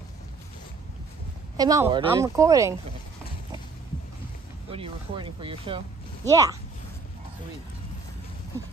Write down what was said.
Hey, Mama, I'm recording. What are you recording for your show? Yeah. Sweet.